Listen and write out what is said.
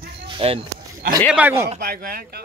N. E Baigon.